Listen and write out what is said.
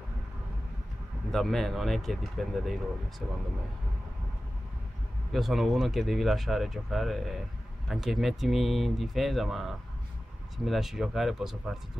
Da me, non è che dipende dai ruoli, secondo me. Io sono uno che devi lasciare giocare, anche mettimi in difesa, ma se mi lasci giocare posso farti tutto.